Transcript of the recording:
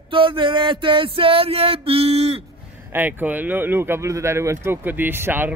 Tornerete in Serie B! Ecco, Luca ha voluto dare quel tocco di charme.